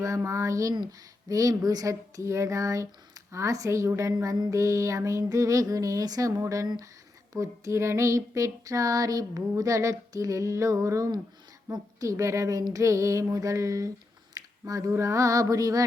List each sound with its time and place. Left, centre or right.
0.2 s speech: right
4.5 s female singing: right
14.4 s a sound: right
14.7 s female singing: right